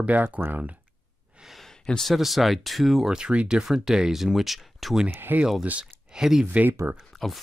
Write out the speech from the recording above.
Background, and set aside 2 or 3 different days in which to inhale this heady vapor of